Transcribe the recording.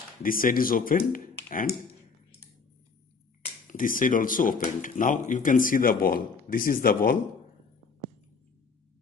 This side is opened and this side also opened. Now you can see the ball. This is the ball.